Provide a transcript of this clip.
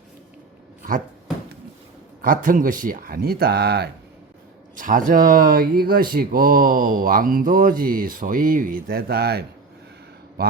같은 것이 아니다. 자적 이것이고 왕도지 소위 위대다.